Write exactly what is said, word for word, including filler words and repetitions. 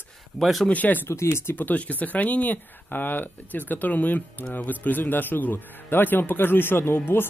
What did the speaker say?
К большому счастью, тут есть типа точки сохранения, а, через которые мы а, воспроизводим нашу игру. Давайте я вам покажу еще одного босса.